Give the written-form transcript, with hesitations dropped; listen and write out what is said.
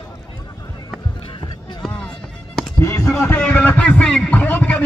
तीसरा गेंद लकी सिंह खोद के।